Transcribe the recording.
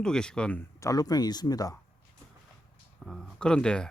한두 개씩은 짤록병이 있습니다. 그런데